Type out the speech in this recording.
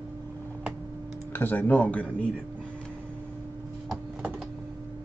Because I know I'm going to need it.